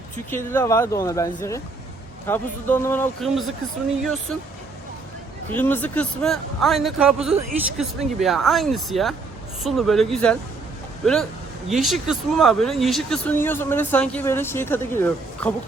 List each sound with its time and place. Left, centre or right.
0.3 s a man's voice: centre
5.5 s speech: centre
7.3 s speech: right
7.8 s speech: centre